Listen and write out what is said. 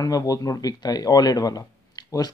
में बहुत नोट बिकता है, OLED वाला। और।